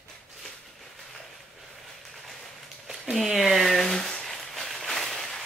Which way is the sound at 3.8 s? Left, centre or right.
Centre.